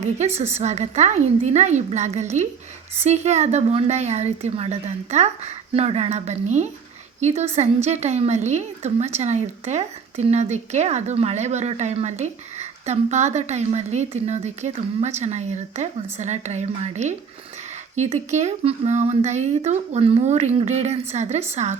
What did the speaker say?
ಬ್ಲಾಗಿಗೆ ಸುಸ್ವಾಗತ. ಇಂದಿನ ಈ ಬ್ಲಾಗಲ್ಲಿ ಸಿಹಿಯಾದ ಬೋಂಡ ಯಾವ ರೀತಿ ಮಾಡೋದಂತ ನೋಡೋಣ ಬನ್ನಿ. ಇದು ಸಂಜೆ ಟೈಮಲ್ಲಿ ತುಂಬ ಚೆನ್ನಾಗಿರುತ್ತೆ ತಿನ್ನೋದಕ್ಕೆ. ಅದು ಮಳೆ ಬರೋ ಟೈಮಲ್ಲಿ, ತಂಪಾದ ಟೈಮಲ್ಲಿ ತಿನ್ನೋದಕ್ಕೆ ತುಂಬ ಚೆನ್ನಾಗಿರುತ್ತೆ. ಒಂದು ಸಲ ಟ್ರೈ ಮಾಡಿ. ಇದಕ್ಕೆ ಒಂದು 3 ಇಂಗ್ರೀಡಿಯೆಂಟ್ಸ್ ಆದರೆ ಸಾಕು.